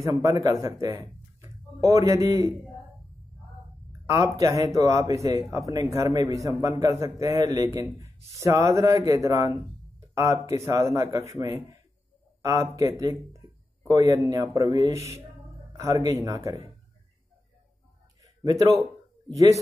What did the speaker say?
संपन्न कर सकते हैं। और यदि आप चाहें तो आप इसे अपने घर में भी संपन्न कर सकते हैं, लेकिन साधना के दौरान आपके साधना कक्ष में आपके अतिरिक्त कोई अन्य प्रवेश हरगिज ना करे। मित्रों, ये।